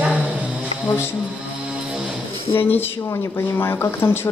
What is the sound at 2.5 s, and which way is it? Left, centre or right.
Speech, left.